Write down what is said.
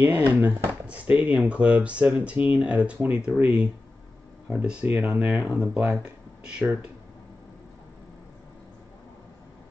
Stadium Club, 17 out of 23. Hard to see it on there on the black shirt.